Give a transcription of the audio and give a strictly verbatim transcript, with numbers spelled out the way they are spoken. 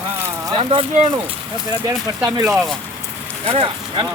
ધ્યાન રાખજો એનું. તો પેલા બેન પડતા મેલો હવે. અરે.